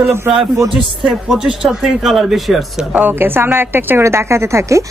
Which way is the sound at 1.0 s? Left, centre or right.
Centre.